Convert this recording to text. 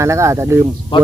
แล้วก็อาจจะลืม